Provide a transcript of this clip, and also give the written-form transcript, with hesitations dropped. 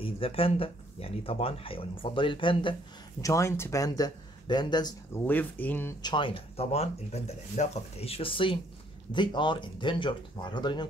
Is the panda، يعني طبعا حيوان المفضل الباندا. Giant pandas live in China. طبعا الباندا العملاقة بتعيش في الصين. They are endangered، معرضة.